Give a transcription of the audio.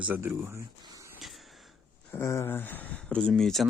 За другою. Розуміється.